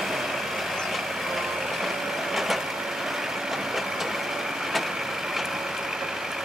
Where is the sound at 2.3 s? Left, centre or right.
Centre.